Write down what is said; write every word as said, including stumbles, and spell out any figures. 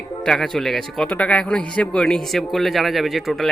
টাকা চলে গেছে। কত টাকা এখনও হিসেব করিনি, হিসেব করলে জানা যাবে যে টোটাল।